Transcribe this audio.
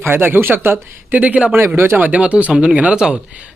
फायदा घेऊ शकतात, ते देखील आपण या व्हिडिओच्या माध्यमातून समजून घेणारच आहोत.